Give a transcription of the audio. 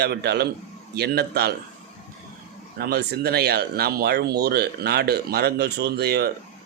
முடியாவிட்டாலும் எண்ணத்தால், நமது சிந்தனையால் நாம் வாழும் ஊர், நாடு மரங்கள் சூழ்ந்த.